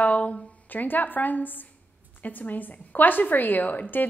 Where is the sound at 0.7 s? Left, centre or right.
Left.